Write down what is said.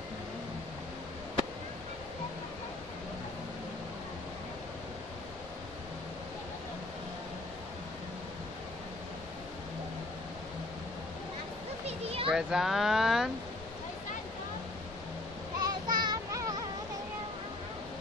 Faizan.